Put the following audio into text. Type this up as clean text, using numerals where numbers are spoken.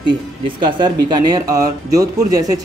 है, जिसका असर बीकानेर और जोधपुर जैसे।